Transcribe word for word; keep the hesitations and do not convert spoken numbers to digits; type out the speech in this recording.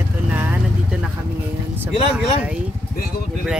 Ito na, nandito na kami ngayon sa Gilang, gilang. bahay ni.